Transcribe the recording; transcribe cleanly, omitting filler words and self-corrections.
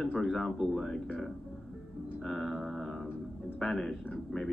For example, like in Spanish, maybe.